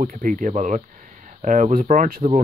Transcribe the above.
Wikipedia, by the way, was a branch of the Royal